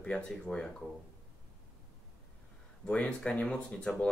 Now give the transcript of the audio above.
Trpiacich vojakov. Vojenská nemocnica bola.